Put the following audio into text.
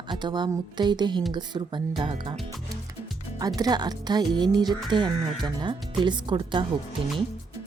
ಅಥವಾ ಮುತ್ತೈದೆ ಹೆಂಗಸರು ಬಂದಾಗ ಅದರ ಅರ್ಥ ಏನಿರುತ್ತೆ ಅನ್ನೋದನ್ನು ತಿಳಿಸ್ಕೊಡ್ತಾ ಹೋಗ್ತೀನಿ.